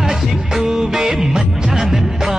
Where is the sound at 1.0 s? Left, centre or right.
Right.